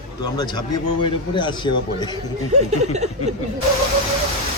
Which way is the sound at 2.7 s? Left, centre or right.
Right.